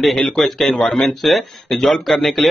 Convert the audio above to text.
हिल को इसके एनवायरनमेंट से रिजॉल्व करने के लिए।